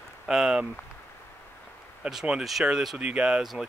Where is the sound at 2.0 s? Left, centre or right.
Centre.